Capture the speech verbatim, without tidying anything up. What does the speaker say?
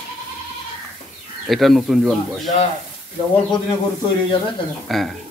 এটা নতুন জোয়ান বয়স। এটা এটা অল্প দিনে গরু তৈরি হয়ে যাবে, দেখেন। হ্যাঁ।